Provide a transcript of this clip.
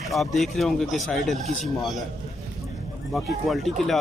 आप देख रहे होंगे कि साइड हल्की सी माल है, बाकी क्वालिटी के।